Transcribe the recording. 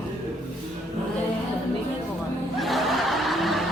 내 동맹인 것 같아.